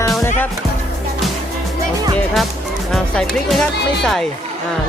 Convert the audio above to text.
าวนะครับ โอเคครับใส่พริกไหมครับ ไม่ใส่